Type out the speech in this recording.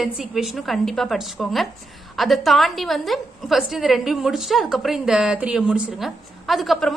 ஈக்குவேஷனும் கண்டிப்பாக படிச்சுக்கோங்க. அதை தாண்டி வந்து ஃபர்ஸ்ட் இந்த ரெண்டையும் முடிச்சுட்டு அதுக்கப்புறம் இந்த த்ரீயை முடிச்சிருங்க. அதுக்கப்புறமா.